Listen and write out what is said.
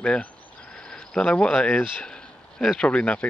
There. Don't know what that is. It's probably nothing.